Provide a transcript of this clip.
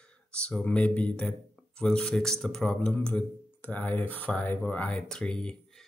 So maybe that will fix the problem with the i5 or i3.